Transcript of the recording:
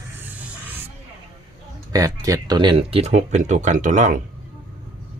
87 ตัวเน้นติด6เป็นตัวกันตัวร่อง